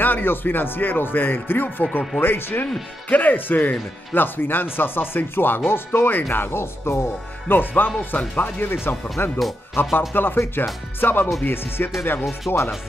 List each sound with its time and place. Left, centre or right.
0.0 s speech: left
12.4 s speech: left